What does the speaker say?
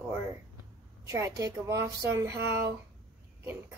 Or try to take them off somehow. You can